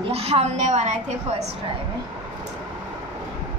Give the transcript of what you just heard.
ये हमने बनाए थे फर्स्ट ट्राई में।